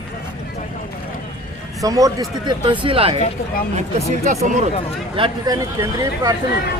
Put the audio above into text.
समोर दिसते ते तहसील आहे आणि तहसीलच्या समोरच या ठिकाणी केंद्रीय प्राथमिक.